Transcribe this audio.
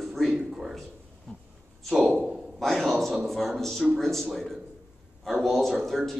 Free, of course. So my house on the farm is super insulated. Our walls are 13